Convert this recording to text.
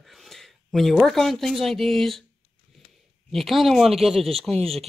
When you work on things like these, you kind of want to get it as clean as you